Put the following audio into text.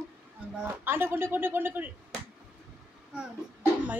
ആണ്ടെ കൊണ്ട് കൊണ്ട് കൊണ്ട് കൊണ്ട്.